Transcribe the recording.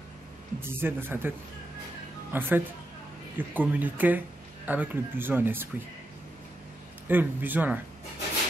disait dans sa tête. En fait, il communiquait avec le bison en esprit. Et le bison là,